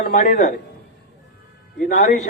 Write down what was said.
ಮಾಡಿದ್ದಾರೆ. ಈ ನಾರಿ.